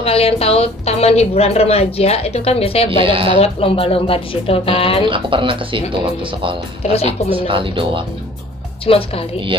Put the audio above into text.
Kalian tahu Taman Hiburan Remaja itu kan biasanya banyak banget lomba-lomba di situ kan. Aku pernah ke situ waktu sekolah. Tapi Terus aku menang. Sekali doang. Cuma sekali. Iya.